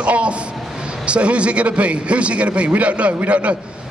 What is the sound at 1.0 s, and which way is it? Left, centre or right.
A man's voice, right.